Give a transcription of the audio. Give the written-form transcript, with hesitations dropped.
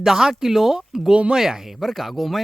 10 kilo गोमय आहे बरं का. गोमय.